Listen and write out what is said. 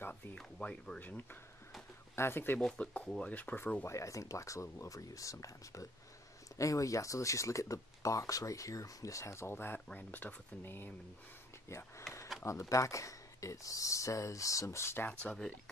Got the white version. And I think they both look cool. I just prefer white. I think black's a little overused sometimes, but anyway, yeah, so let's just look at the box right here. This has all that random stuff with the name, and yeah. On the back, it says some stats of it.